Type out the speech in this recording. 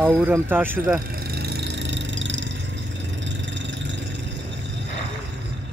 اور هم تا شده.